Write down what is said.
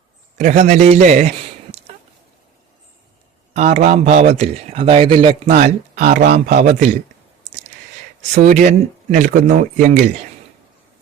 ഗ്രഹനിലയിലെ ആറാം ഭാവത്തിൽ, അതായത് ലഗ്നാൽ ആറാം ഭാവത്തിൽ സൂര്യൻ നിൽക്കുന്നു എങ്കിൽ.